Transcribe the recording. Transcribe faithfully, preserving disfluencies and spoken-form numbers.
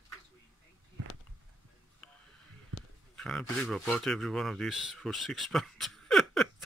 Cannot believe I bought every one of these for six pounds.